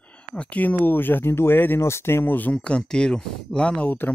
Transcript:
Aqui no Jardim do Éden nós temos um canteiro lá na outra